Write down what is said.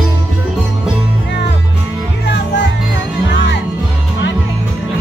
No, you don't look for the knot.